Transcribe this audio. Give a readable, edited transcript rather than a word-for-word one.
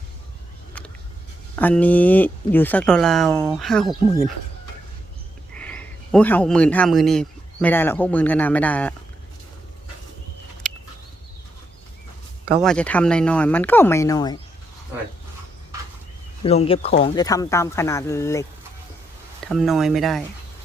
อันนี้อยู่สักราวๆ5-6 หมื่น โอ้ย5-6 หมื่น50,000นี่ไม่ได้ละ60,000ก็น่าไม่ได้ละ ก็ว่าจะทำน้อยๆมันก็ไม่น้อย อะไร ลงเก็บของจะทำตามขนาดเหล็ก ทำน้อยไม่ได้